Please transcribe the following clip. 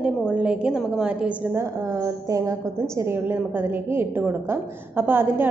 അതിന്റെ മുകളിലേക്ക് നമുക്ക് മാറ്റി വെച്ചിരുന്ന തേങ്ങാക്കൊത്തും ചെറിയ ഉള്ളി നമുക്കതിലേക്ക് ഇട്ട് കൊടുക്കാം. അപ്പോൾ അതിന്റെ